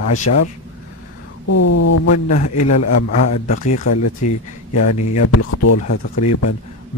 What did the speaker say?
عشر، ومنه إلى الأمعاء الدقيقة التي يعني يبلغ طولها تقريبا.